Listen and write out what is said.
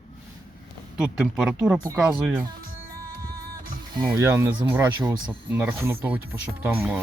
Тут температура показує. Ну, я не заморачувався на рахунок того, типу, щоб там.